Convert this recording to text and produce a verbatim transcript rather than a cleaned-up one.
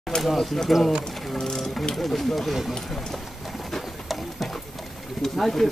A, tylko... Najpierw.